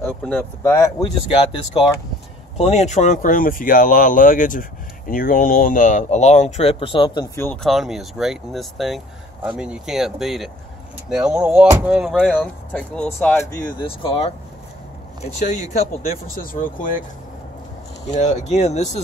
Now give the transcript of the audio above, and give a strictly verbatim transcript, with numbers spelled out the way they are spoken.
Open up the back. We just got this car. Plenty of trunk room if you got a lot of luggage and you're going on a, a long trip or something. Fuel economy is great in this thing. I mean, you can't beat it. Now I'm gonna walk on around, take a little side view of this car, and show you a couple differences real quick. You know, again, this is